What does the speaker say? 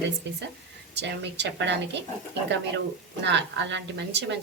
Recipes మీకు చెప్పడానికి. ఇంకా మీరు నా అలాంటి మంచి మంచి.